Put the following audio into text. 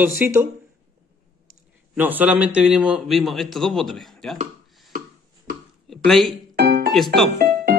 Botoncito. No, solamente vimos estos dos botones, ¿ya? Play y stop.